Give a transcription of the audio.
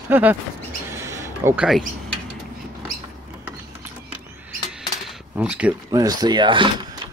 Okay. Let's get, there's the